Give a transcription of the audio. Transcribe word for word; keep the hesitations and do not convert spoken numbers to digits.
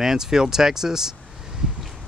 Mansfield, Texas.